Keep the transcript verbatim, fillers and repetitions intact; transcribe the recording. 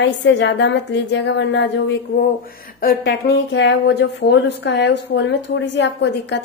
इससे ज्यादा मत लीजिएगा, वरना जो एक वो टेक्निक है, वो जो फॉल उसका है, उस फॉल में थोड़ी सी आपको दिक्कत।